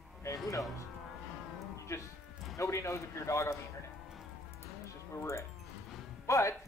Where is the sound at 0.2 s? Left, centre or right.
Left.